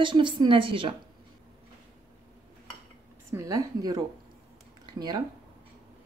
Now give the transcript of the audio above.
نفس النتيجة. بسم الله، نديرو خميره.